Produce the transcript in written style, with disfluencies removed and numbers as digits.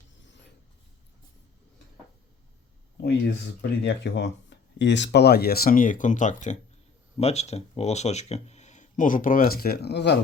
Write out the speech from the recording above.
Ну, із, блін, як його? Із паладія самі контакти. Бачите, волосочки. Можу провести. Ну, зараз.